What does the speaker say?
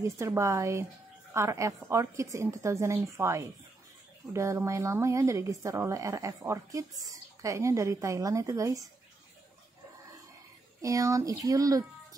Registered by RF Orchids in 2005. Udah lumayan lama ya diregister oleh RF Orchids, kayaknya dari Thailand itu, guys. And if you look